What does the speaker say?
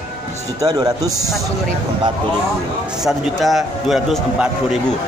1.240.000. 1.240.000.